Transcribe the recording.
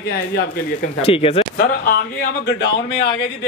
के आए जी आपके लिए कंसेप्ट। ठीक है सर। सर आगे हम गोडाउन में आ गए जी।